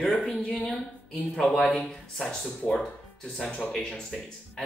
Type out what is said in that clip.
European Union in providing such support to Central Asian states.